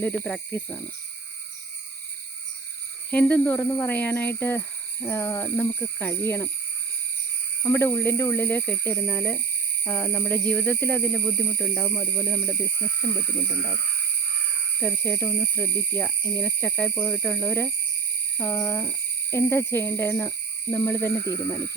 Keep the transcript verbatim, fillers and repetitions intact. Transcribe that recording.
നല്ലൊരു പ്രാക്ടീസാണ്. എന്തും തുറന്നു പറയാനായിട്ട് നമുക്ക് കഴിയണം. നമ്മുടെ ഉള്ളിന്റെ ഉള്ളിൽ കെട്ടിരുന്നാൽ നമ്മുടെ ജീവിതത്തിൽ അതിന്റെ ബുദ്ധിമുട്ടുണ്ടാകും, അതുപോലെ നമ്മുടെ ബിസിനസ്സിനും ബുദ്ധിമുട്ടുണ്ടാകും. തീർച്ചയായിട്ടും ഒന്ന് ശ്രദ്ധിക്കുക. ഇങ്ങനെ സ്റ്റക്കായി പോയിട്ടുള്ളവർ എന്താ ചെയ്യേണ്ടതെന്ന് നമ്മൾ തന്നെ തീരുമാനിക്കുക.